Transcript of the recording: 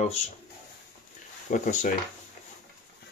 Else. Like I say,